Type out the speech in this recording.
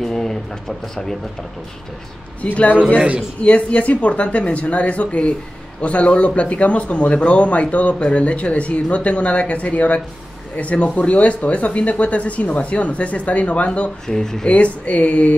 Tiene las puertas abiertas para todos ustedes. Sí, claro, y es importante mencionar eso que, o sea, lo platicamos como de broma y todo, pero el hecho de decir, no tengo nada que hacer y ahora se me ocurrió esto, eso a fin de cuentas es innovación, o sea, es estar innovando, es